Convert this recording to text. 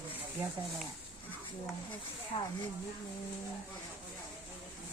เกลือใส่แล้ว เกลือให้ข้าวนิ่มนิดนึง